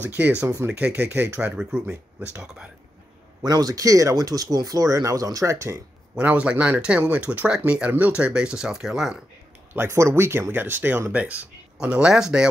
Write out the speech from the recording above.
Was a kid, someone from the KKK tried to recruit me. Let's talk about it. When I was a kid, I went to a school in Florida and I was on track team. When I was like 9 or 10, we went to a track meet at a military base in South Carolina. Like for the weekend, we got to stay on the base. On the last day, I